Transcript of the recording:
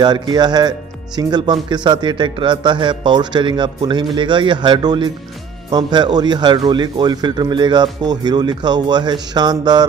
तैयार किया है। सिंगल पंप के साथ ये ट्रैक्टर आता है, पावर स्टीयरिंग आपको नहीं मिलेगा। ये हाइड्रोलिक पंप है और ये hydraulic oil filter मिलेगा आपको। हीरो लिखा हुआ है, शानदार।